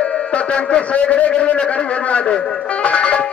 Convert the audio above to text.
तो टंकी सेकने के लिए लकड़ी भेजवा दे।